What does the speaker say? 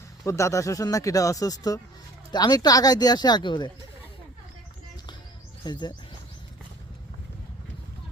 ওর দাদা শ্বশুর না কিটা অসুস্থ, তো আমি একটু আগায় দিয়ে আসি আগে ওরে। এই যে।